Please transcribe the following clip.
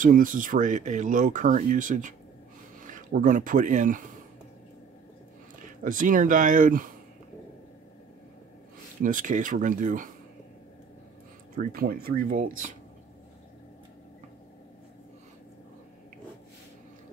Assume this is for a low current usage. We're going to put in a Zener diode. In this case, we're going to do 3.3 volts.